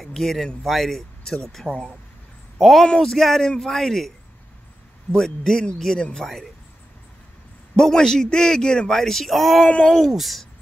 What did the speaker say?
Get invited to the prom. Almost got invited, but didn't get invited. But when she did get invited, she almost.